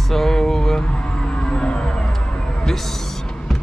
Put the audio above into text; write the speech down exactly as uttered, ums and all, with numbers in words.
So um, this.